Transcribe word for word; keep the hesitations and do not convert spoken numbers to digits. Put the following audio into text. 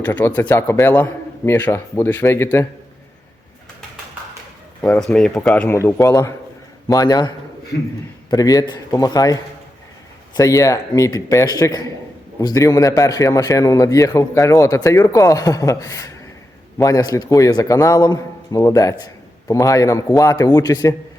Оце ця кобила. Міша, будеш видіти. Зараз ми її покажемо довкола. Ваня, привіт, помахай. Це є мій підписчик. Уздрів мене перший, я машину над'їхав. Каже: "О, то це Юрко". Ваня слідкує за каналом, молодець. Помагає нам кувати, учиться.